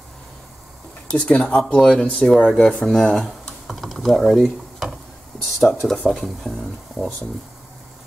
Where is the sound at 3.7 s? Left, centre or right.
Centre.